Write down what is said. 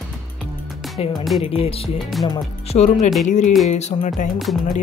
வண்டி ரெடி ஆயிடுச்சு. நம்ம ஷோரூமில் டெலிவரி சொன்ன டைமுக்கு முன்னாடி.